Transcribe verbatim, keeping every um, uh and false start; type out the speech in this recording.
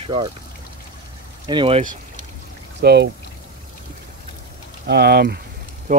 Sharp. Anyways, so um, so.